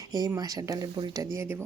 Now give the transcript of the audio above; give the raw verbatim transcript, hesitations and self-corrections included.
এই মাছের ডালের বড়িটা দিয়ে দেবো।